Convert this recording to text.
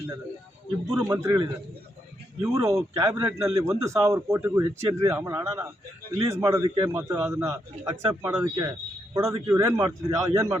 ಜಿಲ್ಲೆಯಲ್ಲಿ ಇಬ್ಬರು ಮಂತ್ರಿಗಳಿದ್ದಾರೆ. ಇವರು ಕ್ಯಾಬಿನೆಟ್ನಲ್ಲಿ 1,000 ಕೋಟಿಗೂ ಹೆಚ್ಚಿನ ಹಣನ ರಿಲೀಸ್ ಮಾಡೋದಕ್ಕೆ ಮತ್ತು ಅದನ್ನು ಅಕ್ಸೆಪ್ಟ್ ಮಾಡೋದಕ್ಕೆ, ಕೊಡೋದಕ್ಕೆ ಇವ್ರು ಏನು ಮಾಡ್ತಿದ್ರು? ಏನು ಮಾಡ್ತಾರೆ?